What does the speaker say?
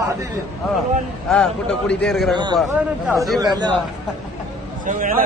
கூட்டம் கூட்டிகிட்டே இருக்கிறாங்கப்பா. நம்ம ஜி.